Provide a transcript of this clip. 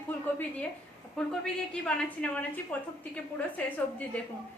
ফুলকপি দিয়ে কি বানাচ্ছি না বানাচ্ছি প্রথম থেকে পুরো শেষ অবধি দেখুন।